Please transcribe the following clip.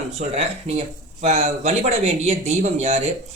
சொல்கிறேன். நீங்கள் வழிபட வேண்டிய தெய்வம் யார்?